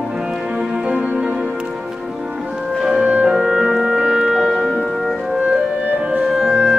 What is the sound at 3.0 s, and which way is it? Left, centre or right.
Music, right.